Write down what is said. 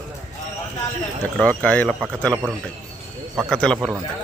ఎక్కడో కాయ ఇలా పక్క తెలపరు ఉంటాయి, పక్క తెలపరలు ఉంటాయి.